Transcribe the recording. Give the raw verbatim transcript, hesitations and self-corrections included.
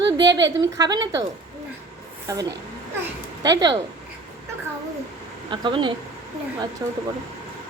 দেবে, তুমি খাবে না তো? খাবে না, তাই তো? আর খাবে না? আচ্ছা, উঠে পড়ো।